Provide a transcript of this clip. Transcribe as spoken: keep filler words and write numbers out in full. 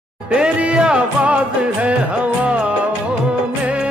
तेरी आवाज है हवाओं में।